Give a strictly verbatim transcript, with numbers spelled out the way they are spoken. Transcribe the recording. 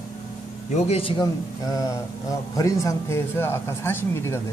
요게 지금, 어, 어, 버린 상태에서 아까 사십 밀리미터가